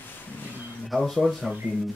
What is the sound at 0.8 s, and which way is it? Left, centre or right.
Speech, centre.